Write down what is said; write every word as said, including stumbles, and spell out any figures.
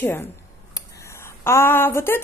А вот это.